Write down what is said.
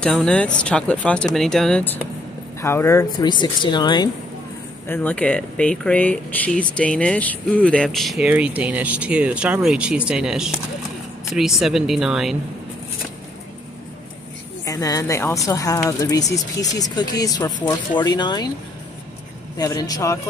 Donuts, chocolate frosted mini donuts, powder, $3.69. And look at Bakerite cheese Danish. Ooh, they have cherry Danish too. Strawberry cheese Danish, $3.79. And then they also have the Reese's Pieces cookies for $4.49. They have it in chocolate.